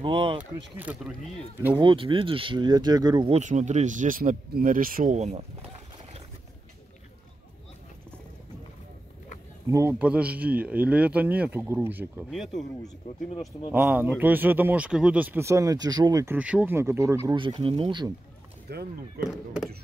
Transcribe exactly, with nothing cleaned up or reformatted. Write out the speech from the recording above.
Ну а крючки-то другие. Ну вот, видишь, я тебе говорю, вот смотри, здесь на- нарисовано. Ну подожди, или это нету грузиков? Нету грузика, вот именно что надо. А, ну то есть это может какой-то специальный тяжелый крючок, на который грузик не нужен? Да ну, как это он тяжелый?